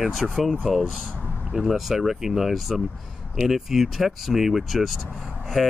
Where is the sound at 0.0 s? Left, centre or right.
Centre.